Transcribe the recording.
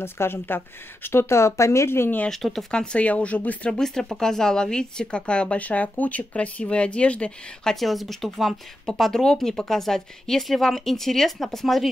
Скажем так, что-то помедленнее, что-то в конце я уже быстро-быстро показала. Видите, какая большая куча красивой одежды. Хотелось бы, чтобы вам поподробнее показать. Если вам интересно, посмотрите.